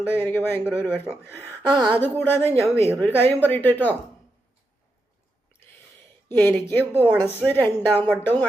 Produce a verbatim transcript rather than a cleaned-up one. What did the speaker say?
എനിക്ക് ഭയങ്കര ഒരു വിഷമം. ആ, അതുകൂടാതെ ഞാൻ വേറൊരു കാര്യം പറയട്ടെ കേട്ടോ. എനിക്ക് ബോണസ് രണ്ടാം വട്ടവും.